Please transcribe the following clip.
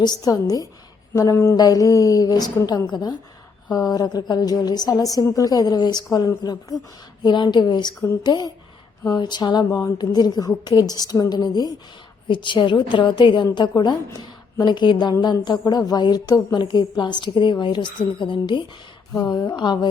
మెరుస్తుంది. మనం డైలీ వేసుకుంటాం కదా రకరకాల జ్యువెలరీస్, అలా సింపుల్గా ఏదైనా వేసుకోవాలనుకున్నప్పుడు ఇలాంటివి వేసుకుంటే చాలా బాగుంటుంది. దీనికి హుక్ అడ్జస్ట్మెంట్ అనేది ఇచ్చారు. తర్వాత ఇదంతా కూడా మనకి దండ అంతా కూడా వైర్తో, మనకి ప్లాస్టిక్ది వైర్ వస్తుంది కదండి, ఆ.